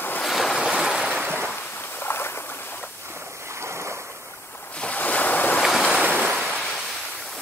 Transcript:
(no speech)